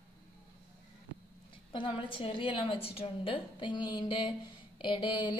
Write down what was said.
അപ്പം നമ്മൾ ചെറിയെല്ലാം വെച്ചിട്ടുണ്ട്. അപ്പം ഇനി ഇതിന്റെ ഇടയിൽ